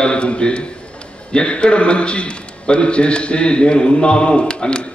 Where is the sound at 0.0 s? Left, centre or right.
Left.